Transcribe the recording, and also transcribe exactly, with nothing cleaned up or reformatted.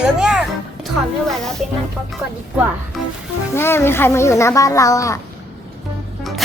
แล้วเนี่ย ถอนไม่ไหวแล้วไปนั่งพักก่อนดีกว่า แม่มีใครมาอยู่หน้าบ้านเราอ่ะ